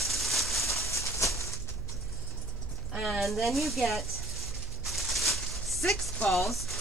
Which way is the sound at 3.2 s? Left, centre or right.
Centre.